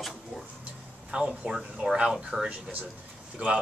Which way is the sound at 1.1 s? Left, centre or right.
Centre.